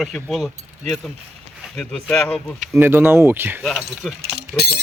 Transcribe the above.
Трохи було літом не до цього, бо, Не до науки. да, бо це.